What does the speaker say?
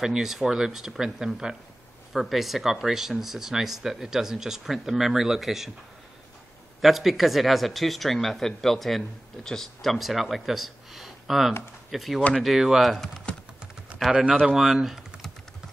Use for loops to print them, but for basic operations, it's nice that it doesn't just print the memory location. That's because it has a toString method built in that just dumps it out like this. If you want to do add another one,